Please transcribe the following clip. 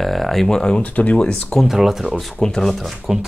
I want to tell you is contralateral also, contralateral.